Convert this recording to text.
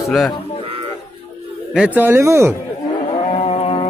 Do'stlar. Necha oylik bu?